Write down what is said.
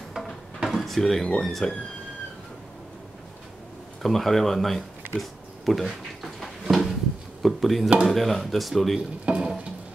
See whether I can walk inside. Come on, hurry up, 9. Just put it inside like that lah. Just slowly.